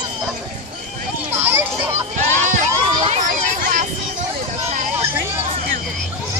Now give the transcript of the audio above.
Right? Sit down.